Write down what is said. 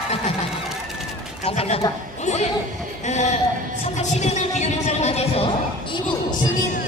감사합니다. 오늘 삼성 시민의 날 기념행사를 맞이해서 2부 시민.